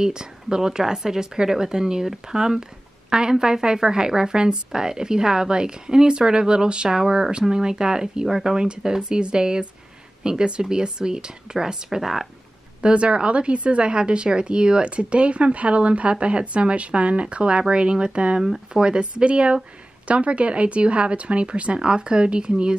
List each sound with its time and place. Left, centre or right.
0.0 s speech: centre
12.8 s speech: right